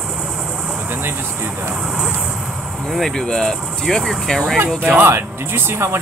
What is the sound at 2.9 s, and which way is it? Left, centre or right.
Speech, centre.